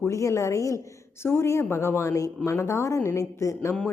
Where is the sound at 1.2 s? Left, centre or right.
Left.